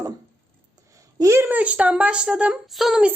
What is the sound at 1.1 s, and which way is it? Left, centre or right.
Speech, right.